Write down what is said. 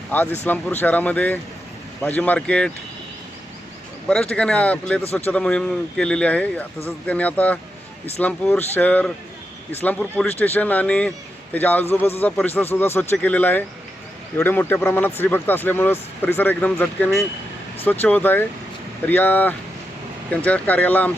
आज इस्लामपूर शहरामध्ये भाजी मार्केट, बऱ्याच ठिकाणी आपल्या इथं स्वच्छता मोहीम केलेली आहे. तसंच त्यांनी आता इस्लामपूर शहर, इस्लामपूर पोलीस स्टेशन आणि त्याच्या आजूबाजूचा परिसरसुद्धा स्वच्छ केलेला आहे. एवढे मोठ्या प्रमाणात श्रीभक्त असल्यामुळं परिसर एकदम झटक्याने स्वच्छ होत आहे. तर या त्यांच्या कार्याला.